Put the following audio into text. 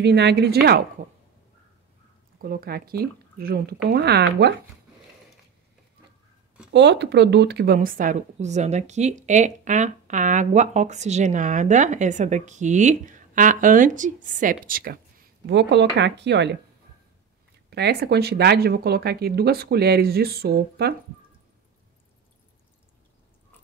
Vinagre de álcool. Vou colocar aqui junto com a água. Outro produto que vamos estar usando aqui é a água oxigenada, essa daqui, a antisséptica. Vou colocar aqui, olha, para essa quantidade, eu vou colocar aqui 2 colheres de sopa.